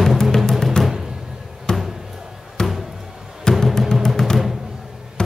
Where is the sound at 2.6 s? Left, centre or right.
Centre.